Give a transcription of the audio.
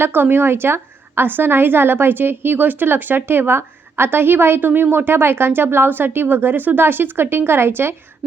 कमी व्हायच्या, असं नाही झालं पाहिजे, ही गोष्ट लक्षात ठेवा. आता ही बाही तुम्ही मोठ्या बायकांच्या ब्लाऊजसाठी वगैरे सुद्धा अशीच कटिंग करायची आहे.